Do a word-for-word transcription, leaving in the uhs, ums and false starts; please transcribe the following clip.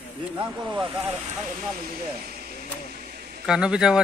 Kano bidawa.